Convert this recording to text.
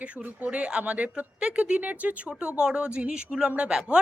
শুরু করে আমাদের প্রত্যেক দিনের যে ছোট বড় জিনিসগুলো আমরা ব্যবহার।